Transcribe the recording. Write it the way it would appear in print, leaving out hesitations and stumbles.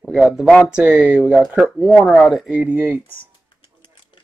We got Devontae. We got Kurt Warner out of 88.